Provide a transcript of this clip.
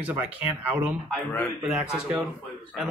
If I can't out them with Accesscode. And